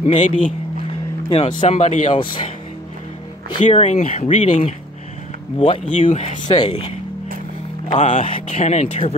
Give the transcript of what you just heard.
Maybe, you know, somebody else hearing, reading what you say can interpret.